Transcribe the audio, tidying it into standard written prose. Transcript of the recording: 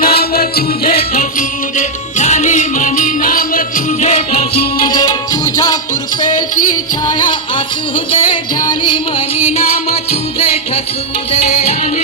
नाम तुझे ठसू दे, ध्यानी मनी नाम तुझे ठसू दे. तुझ्या कृपेची छाया असू दे, ध्यानी मनी नाम तुझे ठसू दे. ध्यानी.